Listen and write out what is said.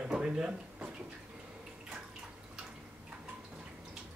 Ingredient.